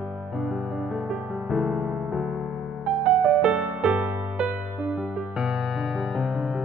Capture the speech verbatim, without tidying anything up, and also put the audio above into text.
(no speech)